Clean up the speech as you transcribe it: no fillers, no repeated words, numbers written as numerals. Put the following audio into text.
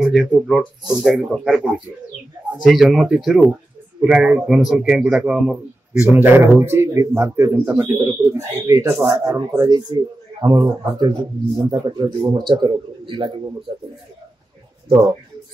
ଯେହେତୁ ବ୍ଲଡ ସବୁ ଜାଗାରେ ଦରକାର ପଡୁଛି, ସେଇ ଜନ୍ମତିଥିରୁ ପୁରା ଡୋନେସନ କ୍ୟାମ୍ପ ଗୁଡାକ ଆମର ବିଭିନ୍ନ ଜାଗାରେ ହେଉଛି ଭାରତୀୟ ଜନତା ପାର୍ଟି ତରଫରୁ। ବିଶେଷ କରି ଏଇଟା ତ ଆରମ୍ଭ କରାଯାଇଛି ଆମର ଭାରତୀୟ ଜନତା ପାର୍ଟିର ଯୁବ ମୋର୍ଚ୍ଚା ତରଫରୁ, ଜିଲ୍ଲା ଯୁବ ମୋର୍ଚ୍ଚା ତରଫରୁ। ତ।